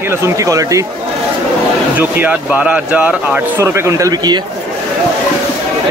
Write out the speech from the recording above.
ये लहसुन की क्वालिटी जो कि आज 12,800 रुपये क्विंटल बिकी है।